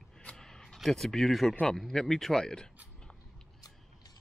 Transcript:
That's a beautiful plum. Let me try it.